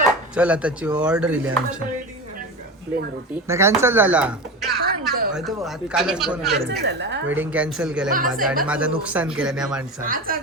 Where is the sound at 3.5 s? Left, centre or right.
Centre.